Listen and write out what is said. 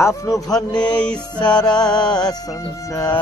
आफ्नो भन्ने इसारा संसार।